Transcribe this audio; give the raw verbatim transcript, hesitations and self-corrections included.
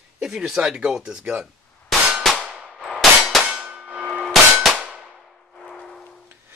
if you decide to go with this gun.